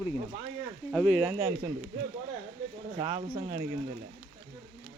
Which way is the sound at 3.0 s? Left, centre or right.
Centre.